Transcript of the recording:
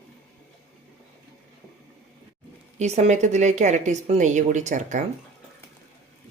ഈ സമയത്ത് ഇതിലേക്ക് 1/2 ടീസ്പൂൺ നെയ്യ് കൂടി ചേർക്കാം.